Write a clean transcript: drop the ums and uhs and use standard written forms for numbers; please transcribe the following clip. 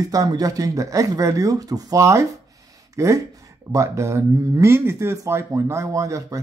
This time we just change the x value to 5, okay? But the mean is still 5.91. Just press